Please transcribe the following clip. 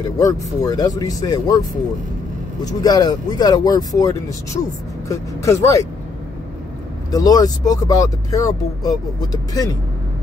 Work for it. That's what he said. Work for it. Which we gotta work for it in this truth. Cause right, the Lord spoke about the parable with the penny.